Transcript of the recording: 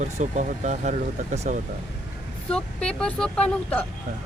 सोपा होता, हार्ड होता, कसा होता? पेपर सोपा नव्हता.